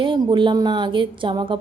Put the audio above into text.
বললাম না আগে জামা কাপড়।